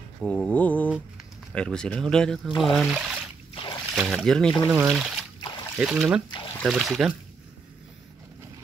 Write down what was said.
Air bersihnya udah ada kawan. Sangat jernih teman-teman. Ayo teman-teman, kita bersihkan.